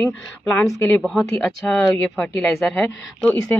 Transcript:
Plants के लिए बहुत ही अच्छा ये फर्टिलाइज़र है। तो इसे।